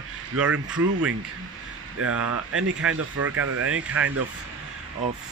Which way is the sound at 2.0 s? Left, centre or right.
Right.